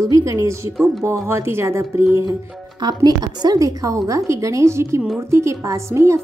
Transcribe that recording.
भी गणेश जी को बहुत ही ज़्यादा प्रिय है। आपने अक्सर देखा होगा कि गणेश जी की मूर्ति के पास में या